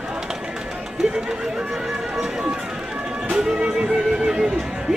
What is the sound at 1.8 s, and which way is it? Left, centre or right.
Music, centre.